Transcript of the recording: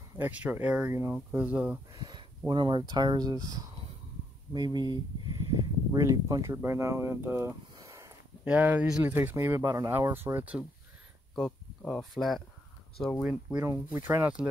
Extra air, you know, because one of our tires is maybe really punctured by now, and yeah, it usually takes maybe about an hour for it to go flat. So we try not to let